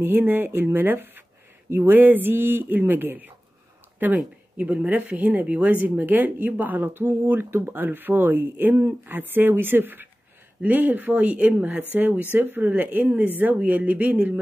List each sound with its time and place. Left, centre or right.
0.0 s speech: right
4.6 s speech: right